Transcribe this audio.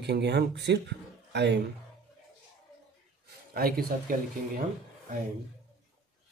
लिखेंगे हम सिर्फ I am. आई के साथ क्या लिखेंगे हम? I am.